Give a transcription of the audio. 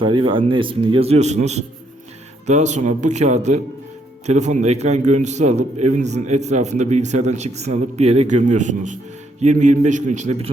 Tarihi ve anne ismini yazıyorsunuz. Daha sonra bu kağıdı telefonla ekran görüntüsü alıp evinizin etrafında bilgisayardan çıktısını alıp bir yere gömüyorsunuz. 20-25 gün içinde bütün